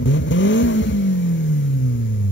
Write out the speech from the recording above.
(no speech)